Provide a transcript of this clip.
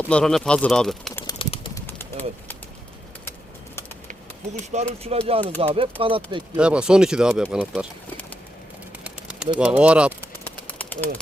Araplar hep hazır abi. Evet. Bu kuşları uçuracağınız abi. Hep kanat bekliyor. He bak son iki de abi hep kanatlar. Mesela, Bak o Arap. Evet.